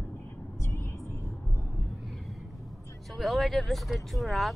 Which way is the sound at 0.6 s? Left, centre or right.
Left.